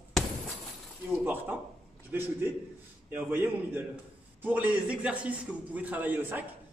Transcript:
Et opportun, je vais shooter et envoyer mon middle. Pour les exercices que vous pouvez travailler au sac,